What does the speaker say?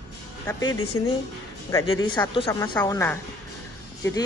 Tapi di sini nggak jadi satu sama sauna. Jadi